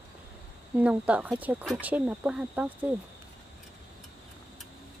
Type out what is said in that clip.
Noog tom qhov chaw khu tsheb mas puab haj paub xwb.